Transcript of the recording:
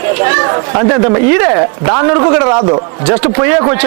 అంతే అంతే. ఈడే దాని వరకు కూడా రాదు, జస్ట్ పొయ్యేకి వచ్చే.